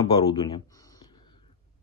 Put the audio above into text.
Оборудования.